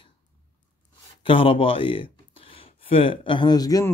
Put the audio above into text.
كهربائية. فاحنا ايش قلنا؟